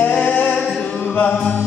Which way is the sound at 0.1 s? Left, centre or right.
Left.